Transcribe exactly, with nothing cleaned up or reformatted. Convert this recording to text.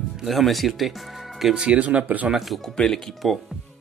Déjame decirte que si eres una persona que ocupe el equipo.